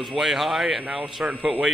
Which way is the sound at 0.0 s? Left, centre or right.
Centre.